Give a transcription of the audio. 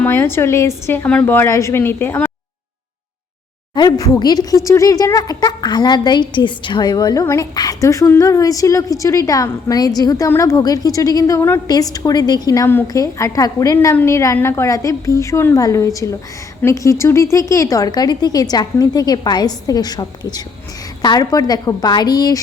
সময়ও চলে এসছে, আমার বর আসবে নিতে। আমার আর ভোগের খিচুড়ির যেন একটা আলাদাই টেস্ট হয় বলো, মানে এত সুন্দর হয়েছিল খিচুড়িটা। মানে যেহেতু আমরা ভোগের খিচুড়ি কিন্তু কখনো টেস্ট করে দেখি না মুখে, আর ঠাকুরের নাম নিয়ে রান্না করাতে ভীষণ ভালো হয়েছিল। মানে খিচুড়ি থেকে, তরকারি থেকে, চাটনি থেকে, পায়েস থেকে সব কিছু। তারপর দেখো বাড়ি এসে।